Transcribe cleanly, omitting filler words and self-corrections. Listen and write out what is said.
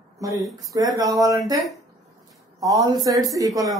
మరి స్క్వేర్ కావాలంటే all sides ఈక్వల్గా.